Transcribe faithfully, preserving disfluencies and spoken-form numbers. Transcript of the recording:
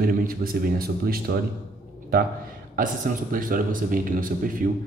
Primeiramente você vem na sua Play Store, tá? Acessando a sua Play Store, você vem aqui no seu perfil.